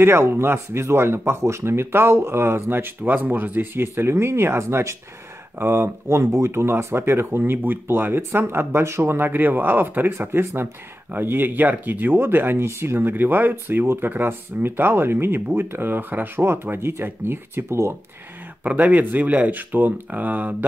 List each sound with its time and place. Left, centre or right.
0.0 s speech: right
18.6 s speech: right